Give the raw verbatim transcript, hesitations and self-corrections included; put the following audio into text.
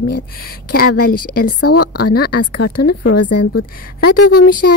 میاد که اولیش السا و آنا از کارتون Frozen بود و دومیش.